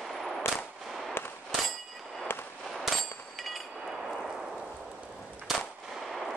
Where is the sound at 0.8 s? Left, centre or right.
Centre.